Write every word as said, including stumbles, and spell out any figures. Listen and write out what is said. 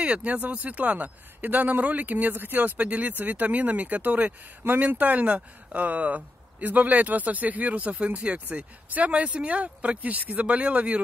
Привет, меня зовут Светлана. И в данном ролике мне захотелось поделиться витаминами, которые моментально э, избавляют вас от всех вирусов и инфекций. Вся моя семья практически заболела вирусом.